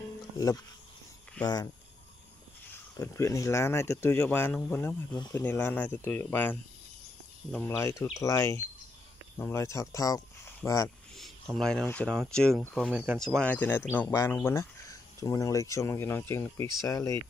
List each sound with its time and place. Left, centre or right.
1.4 s speech: centre
2.7 s speech: centre
11.1 s speech: centre